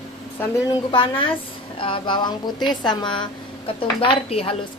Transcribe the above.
Sambil nunggu panas, bawang putih sama ketumbar dihaluskan.